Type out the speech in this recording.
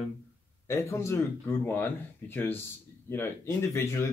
Aircon's are a good one because, you know, individually